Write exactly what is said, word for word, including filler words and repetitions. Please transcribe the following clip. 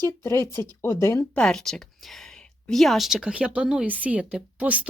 тридцять один перчик. В ящиках я планую сіяти по сто.